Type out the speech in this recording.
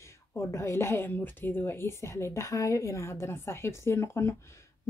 Oo dhaho Ilaahay amuurteyda waa ii sahlay dhahaayo, inaan haddana saaxiib sii noqono.